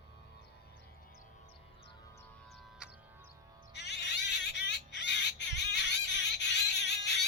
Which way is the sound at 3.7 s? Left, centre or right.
Left.